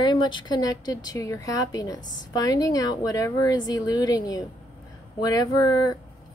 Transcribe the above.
Very much connected to your happiness. Finding out whatever is eluding you, whatever